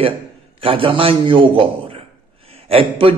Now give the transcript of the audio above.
ca te magna 'o core. E pe.